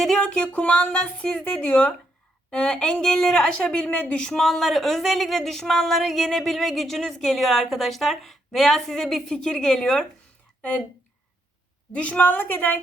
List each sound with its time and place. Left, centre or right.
0.2 s a woman's voice: left
10.6 s speech: left
11.9 s speech: left